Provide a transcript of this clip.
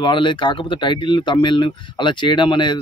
వాడలేదు. కాకపోతే టైటిల్ తమ్మిల్ని అలా చేయడం అనేది.